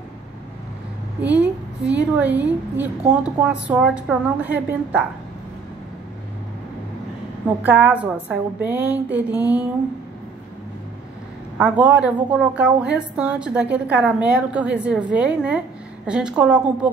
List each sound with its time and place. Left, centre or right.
1.2 s a woman's voice: centre
7.6 s a woman's voice: centre
11.5 s a woman's voice: centre